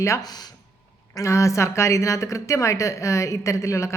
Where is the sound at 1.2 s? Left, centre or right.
Left.